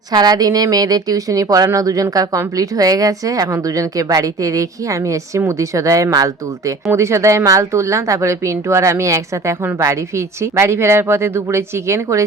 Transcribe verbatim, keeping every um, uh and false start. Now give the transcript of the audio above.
সারাদিনে মেয়েদের টিউশনি পড়ানো দুজনকার কমপ্লিট হয়ে গেছে। এখন দুজনকে বাড়িতে রেখে আমি এসেছি মুদি সদায় মাল তুলতে। মুদি সদায় মাল তুললাম, তারপরে পিন্টু আর আমি একসাথে এখন বাড়ি ফিরছি। বাড়ি ফেরার পথে দুপুরে চিকেন করে।